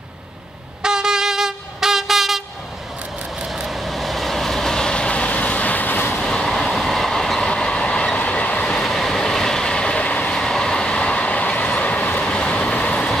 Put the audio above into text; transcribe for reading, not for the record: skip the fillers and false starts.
(no speech)